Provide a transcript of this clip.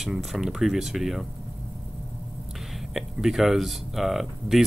From the previous video, because these